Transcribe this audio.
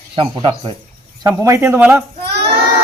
Shampoo टाकतोय. Shampoo माहिती आहे ना तुम्हाला?